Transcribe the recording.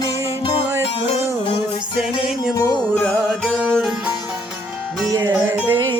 Maymış senin muradın? Niye?